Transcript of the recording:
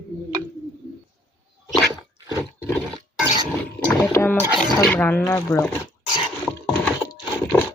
এটা আমার প্রথম রান্নার ব্লগ।